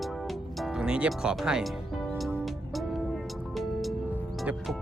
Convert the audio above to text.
ตรงนี้เย็บขอบให้ เย็บทุก